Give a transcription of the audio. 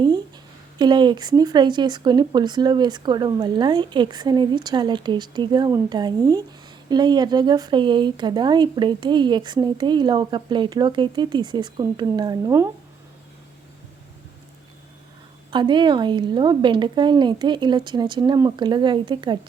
ఇలా ఎగ్స్ని ఫ్రై చేసుకొని పులుసులో వేసుకోవడం వల్ల ఎగ్స్ అనేది చాలా టేస్టీగా ఉంటాయి. ఇలా ఎర్రగా ఫ్రై అయ్యాయి కదా, ఇప్పుడైతే ఈ ఎగ్స్ని అయితే ఇలా ఒక ప్లేట్లోకి అయితే తీసేసుకుంటున్నాను. అదే ఆయిల్లో బెండకాయలను అయితే ఇలా చిన్న చిన్న ముక్కలుగా అయితే కట్